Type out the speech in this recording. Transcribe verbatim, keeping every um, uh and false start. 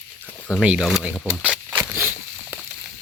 ครับข้างในอีกดอกหน่อยครับผม